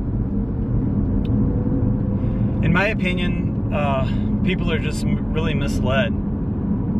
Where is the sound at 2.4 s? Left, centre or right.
Centre.